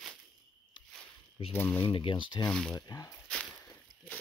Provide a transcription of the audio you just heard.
There's one leaned against him, but.